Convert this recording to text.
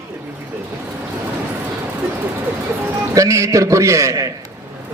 கண்ணியத்திற்குரிய.